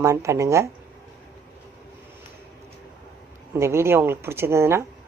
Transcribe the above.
Comment பண்ணுங்கள். இந்த video உங்களுக்கு பிடிச்சிருந்ததுன்னா.